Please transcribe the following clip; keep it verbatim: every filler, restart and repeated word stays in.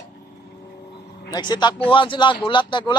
Nagsitakbuhan sila, gulat na gulat.